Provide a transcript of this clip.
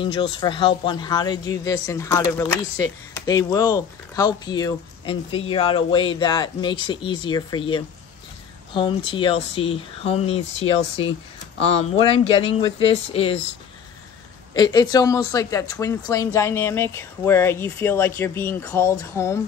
Angels for help on how to do this and how to release it. They will help you and figure out a way that makes it easier for you. Home TLC, home needs TLC. What I'm getting with this is it's almost like that twin flame dynamic where you feel like you're being called home.